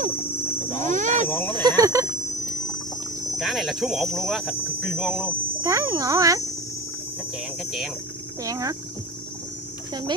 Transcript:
Rồi, cá này ngon lắm nè. Cá này là số 1 luôn á, thịt cực kỳ ngon luôn. Cá này ngon anh? Cá chèn, cá chèn. Chèn hả? Sao biết?